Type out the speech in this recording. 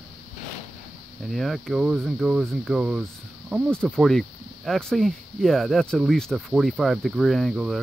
And yeah, it goes and goes and goes. Almost a 40, actually, yeah, that's at least a 45-degree angle there.